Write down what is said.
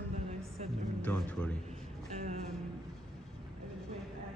That I said earlier. Don't worry. Wait, I